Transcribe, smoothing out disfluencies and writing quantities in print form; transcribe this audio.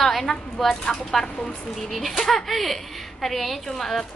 Kalau enak buat aku parfum sendiri deh. Harganya cuma